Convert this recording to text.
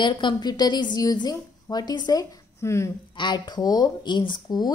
Computer is using, what is it? At home, in school.